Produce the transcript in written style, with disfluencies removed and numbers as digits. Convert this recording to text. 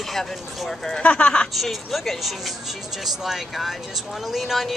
Heaven for her. She look at she's just like, I just want to lean on you.